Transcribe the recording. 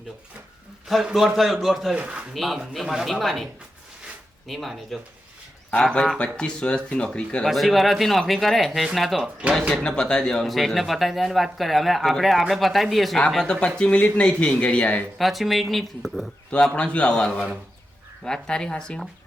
જો. થયો, દોઢ થયો, દોઢ થયો. ની માને, ની માને જો. આ ભાઈ 25 વર્ષથી નોકરી કરે, બરાબર? 25 વર્ષથી નોકરી કરે શેઠના તો. તોય શેઠને પતાવી દેવાનું. શેઠને પતાવી દેવાની વાત કરે. અમે આપણે પતાવી દઈએ શેઠને. આપણે તો 25 મિનિટ નહીં થઈ ઘડી આવે. 25 મિનિટ નહીં થઈ. તો આપણે શું આવો હાલવાનો? વાત તારી હાસી હો.